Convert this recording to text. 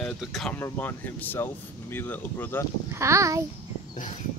The cameraman himself, me little brother. Hi.